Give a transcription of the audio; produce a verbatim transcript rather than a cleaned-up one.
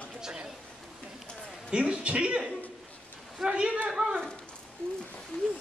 He was cheating? Did I hear that right?